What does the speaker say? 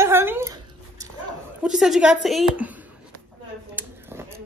Honey? What you said you got to eat? Nothing.